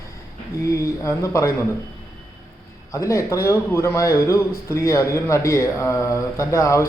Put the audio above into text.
ഈ എന്ന് പറയുന്നുണ്ട്. അതിലെ എത്രയോ ക്രൂരമായ ഒരു സ്ത്രീയെ അല്ലെങ്കിൽ ഒരു നടിയെ തന്റെ ആവശ്യം.